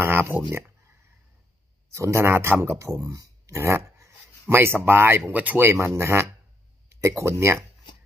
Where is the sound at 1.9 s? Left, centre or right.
Right.